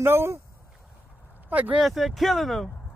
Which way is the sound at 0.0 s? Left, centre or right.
Right.